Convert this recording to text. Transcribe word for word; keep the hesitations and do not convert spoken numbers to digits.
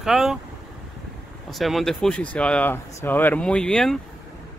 O sea, el monte Fuji se va, se va a ver muy bien.